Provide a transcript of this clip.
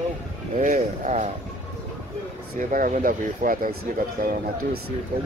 Sitaka kwenda kuifuata usije katika matusi huko.